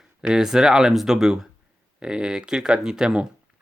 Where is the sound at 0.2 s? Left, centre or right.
Centre.